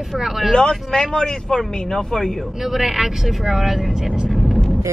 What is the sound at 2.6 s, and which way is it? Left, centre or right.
Speech, centre.